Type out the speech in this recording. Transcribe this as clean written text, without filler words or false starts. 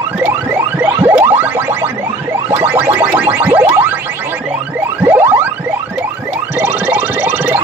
All done.